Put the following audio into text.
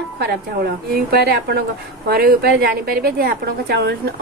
ଖରାପ ଚାଉଳ। ଏଇ ଉପାୟରେ ଆପଣ ଘରୋଇ ଉପାୟରେ ଜାଣିପାରିବେ ଯେ ଆପଣଙ୍କ ଚାଉଳ।